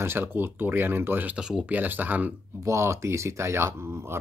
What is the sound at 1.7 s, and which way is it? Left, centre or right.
Speech, right.